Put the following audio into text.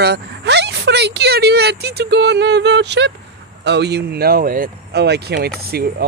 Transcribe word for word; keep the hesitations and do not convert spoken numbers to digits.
Hi, Frankie, are you ready to go on a road trip? Oh, you know it. Oh, I can't wait to see what.